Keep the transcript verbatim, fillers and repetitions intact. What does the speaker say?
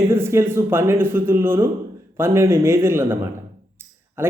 Major scales పన్నెండు శృతుల్లోనూ పన్నెండు మేజర్లు అన్నమాట. అలాగే.